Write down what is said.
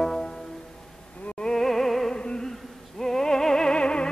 Ed il